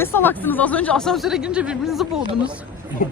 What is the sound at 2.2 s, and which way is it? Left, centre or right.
Speech, centre.